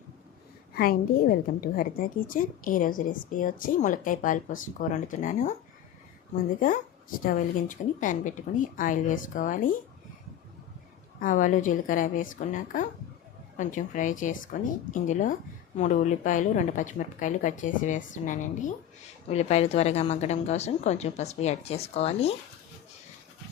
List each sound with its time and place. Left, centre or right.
0.7 s a woman's voice: left
7.3 s a woman's voice: left
11.2 s a woman's voice: left